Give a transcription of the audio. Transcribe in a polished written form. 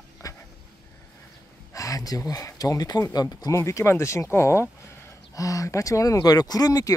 아, 이제 요거 조금 구멍 몇 개만 더 심고, 아, 마침 오늘은 거 구름 미끼.